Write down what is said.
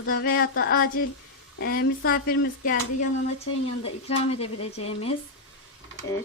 Veyahut da acil misafirimiz geldi, yanına çayın yanında ikram edebileceğimiz.